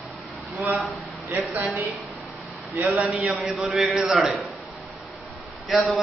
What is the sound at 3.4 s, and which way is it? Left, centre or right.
Speech, centre.